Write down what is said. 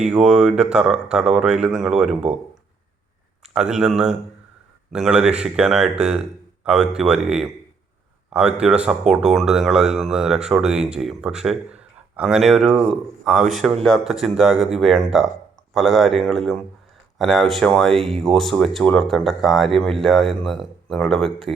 ഈഗോവിൻ്റെ തടവറയിൽ നിങ്ങൾ വരുമ്പോൾ അതിൽ നിന്ന് നിങ്ങളെ രക്ഷിക്കാനായിട്ട് ആ വ്യക്തി വരികയും ആ വ്യക്തിയുടെ സപ്പോർട്ട് കൊണ്ട് നിങ്ങളതിൽ നിന്ന് രക്ഷപ്പെടുകയും ചെയ്യും. പക്ഷേ അങ്ങനെയൊരു ആവശ്യമില്ലാത്ത ചിന്താഗതി വേണ്ട, പല കാര്യങ്ങളിലും അനാവശ്യമായ ഈഗോസ് വെച്ച് പുലർത്തേണ്ട കാര്യമില്ല എന്ന് നിങ്ങളുടെ വ്യക്തി.